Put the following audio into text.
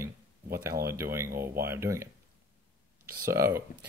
What the hell am I doing or why I'm doing it. So,